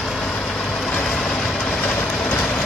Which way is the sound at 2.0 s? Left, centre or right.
Centre.